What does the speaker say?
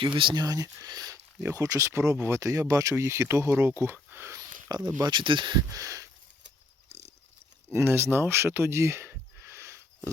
Весняні. Я хочу спробувати. Я бачив їх і того року. Але, бачите, не знав ще тоді.